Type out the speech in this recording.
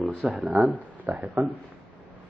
المسح الآن لاحقا.